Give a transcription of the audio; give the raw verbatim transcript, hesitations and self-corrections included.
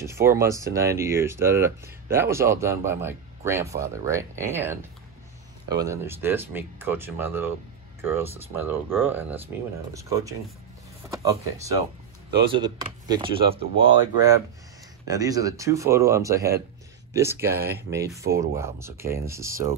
Four months to ninety years, da, da, da. That was all done by my grandfather, right? And, oh, and then there's this, me coaching my little girls. That's my little girl, and that's me when I was coaching. Okay, so those are the pictures off the wall I grabbed. Now, these are the two photo albums I had. This guy made photo albums, okay? And this is so